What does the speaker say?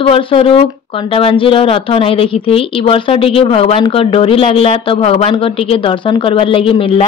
ବର୍ଷରୁ କଣ୍ଟାବାଞ୍ଜିର ରଥ ନାଇଁ ଦେଖିଥେଇ, ଇ ବର୍ଷ ଟିକେ ଭଗବାନଙ୍କର ଡୋରି ଲାଗଲା ତ ଭଗବାନଙ୍କର ଟିକେ ଦର୍ଶନ କରବାର୍ ଲାଗି ମିଲଲା।